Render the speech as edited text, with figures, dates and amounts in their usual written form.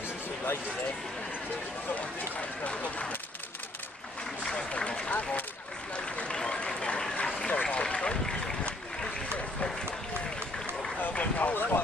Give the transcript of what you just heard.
Lady there.